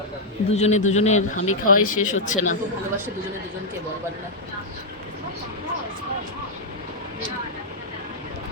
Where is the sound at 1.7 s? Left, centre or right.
Left.